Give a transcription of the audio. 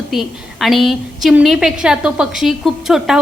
होती आणि चिमणीपेक्षा तो पक्षी खूप छोटा.